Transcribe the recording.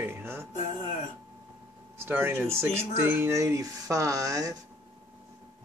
Huh? Starting in 1685.